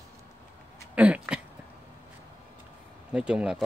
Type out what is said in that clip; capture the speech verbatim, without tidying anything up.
Nói chung là có.